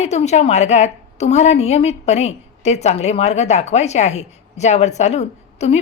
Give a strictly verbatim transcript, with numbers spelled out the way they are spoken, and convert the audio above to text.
तुमच्या मार्गात तुम्हाला नियमितपणे ते चांगले मार्ग दाखवायचे आहे, ज्यावर चालून तुम्ही.